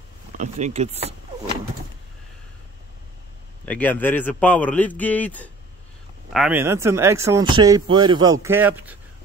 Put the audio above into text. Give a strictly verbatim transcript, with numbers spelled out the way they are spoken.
I think it's... Again, there is a power lift gate. I mean, it's in excellent shape, very well kept.